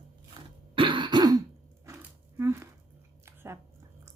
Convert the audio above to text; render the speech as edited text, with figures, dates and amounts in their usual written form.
แซ่บ